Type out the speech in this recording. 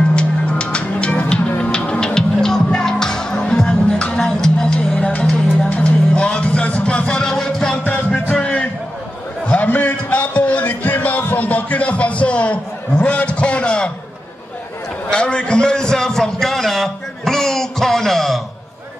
What is a super featherweight contest between Hamid Abu Nikima from Burkina Faso, red corner, Eric Mensah from Ghana, blue corner.